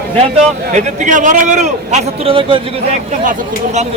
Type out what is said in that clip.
দেন তো এদের থেকে বড় গরু 75,000 করে দিয়েছে, একদম 75 করে দাম।